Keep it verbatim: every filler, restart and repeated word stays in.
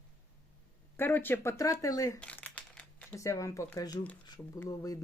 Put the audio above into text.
Короче, потратили. Зараз я вам покажу, щоб було видно.